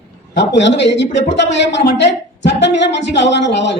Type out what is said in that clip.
తప్పు. అందుకే ఇప్పుడు ఎప్పుడు తప్పు ఏం మనం అంటే చట్టం మీద మనిషికి అవగాహన రావాలి.